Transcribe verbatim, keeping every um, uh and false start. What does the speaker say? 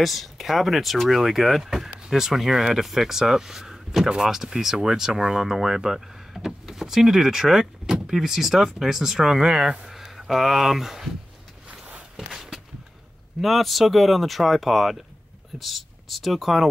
Cabinets are really good. This one here I had to fix up. I think I lost a piece of wood somewhere along the way, but it seemed to do the trick. P V C stuff, nice and strong there. Um, not so good on the tripod. It's still kind of